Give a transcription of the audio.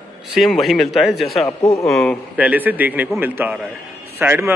Same वही मिलता है जैसा आपको पहले से देखने को मिलता आ रहा है। साइड में।